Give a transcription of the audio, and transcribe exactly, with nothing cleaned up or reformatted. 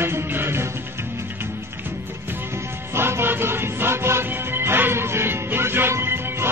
صفد صفد الجد جد.